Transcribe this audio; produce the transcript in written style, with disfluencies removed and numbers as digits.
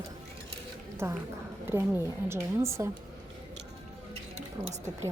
Так, прямі джинси. Просто прямі.